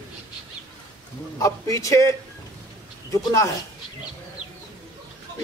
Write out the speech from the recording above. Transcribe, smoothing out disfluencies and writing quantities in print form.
अब पीछे झुकना है।